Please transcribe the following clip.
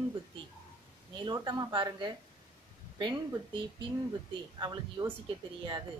புத்தி. மேலோட்டமா பாருங்க, பெண் புத்தி பின் புத்தி, அவளுக்கு யோசிக்க தெரியாது.